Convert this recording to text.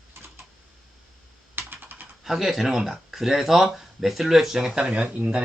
하게 되는 겁니다. 그래서 매슬로의 주장에 따르면 인간의